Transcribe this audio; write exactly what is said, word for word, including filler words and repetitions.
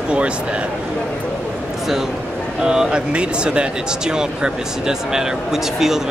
Explores that. So uh, I've made it so that it's general purpose. It doesn't matter which field of